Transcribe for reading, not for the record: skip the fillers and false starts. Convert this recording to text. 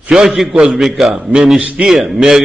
Και όχι κοσμικά, με νηστεία, με